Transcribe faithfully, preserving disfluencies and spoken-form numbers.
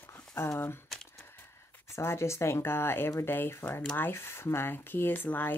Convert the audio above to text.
Um, so I just thank God every day for life, my kids' life.